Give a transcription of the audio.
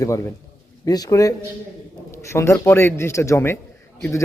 পারবেন। বিশেষ করে সন্ধ্যার পরে এই জিনিসটা জমে, কিন্তু।